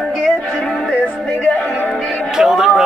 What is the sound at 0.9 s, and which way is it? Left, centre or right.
Music, centre.